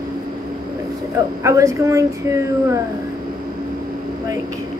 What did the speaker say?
Oh, I was going to, like,